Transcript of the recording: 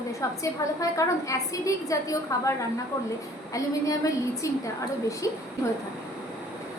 সবচেয়ে ভালো হয়, কারণ অ্যাসিডিক জাতীয় খাবার রান্না করলে অ্যালুমিনিয়ামের লিচিংটা আরও বেশি হয়ে থাকে।